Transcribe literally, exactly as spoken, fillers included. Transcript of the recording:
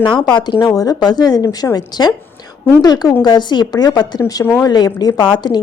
நான் பார்த்தீங்கன்னா ஒரு பதினஞ்சு நிமிஷம் வச்சேன். உங்களுக்கு உங்கள் அரிசி எப்படியோ பத்து நிமிஷமோ இல்லை எப்படியோ பார்த்து நீங்கள்.